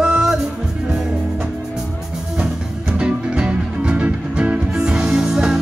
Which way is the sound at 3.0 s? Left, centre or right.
Centre.